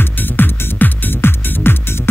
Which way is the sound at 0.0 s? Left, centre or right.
Left.